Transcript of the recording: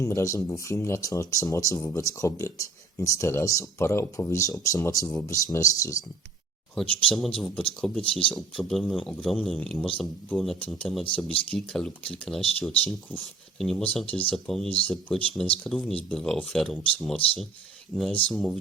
Razem był film na temat przemocy wobec kobiet, więc teraz pora opowiedzieć o przemocy wobec mężczyzn. Choć przemoc wobec kobiet jest problemem ogromnym i można by było na ten temat zrobić kilka lub kilkanaście odcinków, to nie można też zapomnieć, że płeć męska również bywa ofiarą przemocy i należy mówić.